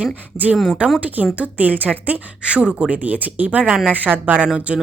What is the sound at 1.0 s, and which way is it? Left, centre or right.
Speech, right.